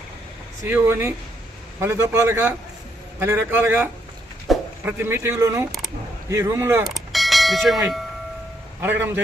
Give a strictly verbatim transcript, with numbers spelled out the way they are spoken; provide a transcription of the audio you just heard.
సిఇఓని పలు దఫాలుగా, పలు రకాలుగా ప్రతి మీటింగ్లోనూ ఈ రూముల విషయమై అడగడం.